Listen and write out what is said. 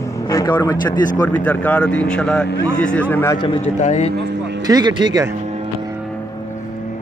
एक ओवर में 36 स्कोर भी दरकार होती है, इंशाल्लाह ईजी से इसने मैच हमें जिताए हैं। ठीक है, ठीक है।